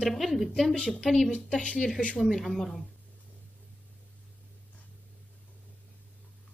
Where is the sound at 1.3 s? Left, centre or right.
Left.